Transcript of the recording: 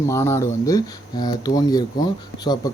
மாநாடு வந்து துவங்கியிருக்கும். ஸோ அப்போ